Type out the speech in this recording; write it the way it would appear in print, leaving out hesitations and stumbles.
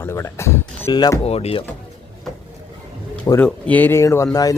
ഇവിടെ എല്ലാം ഓഡിയോ ഒരു ഏരിയയിൽ വന്നാൽ.